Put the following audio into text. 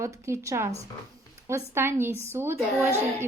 Короткий час. Останній суд Божий і